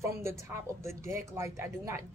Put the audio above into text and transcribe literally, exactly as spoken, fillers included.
From the top of the deck like that. Do not.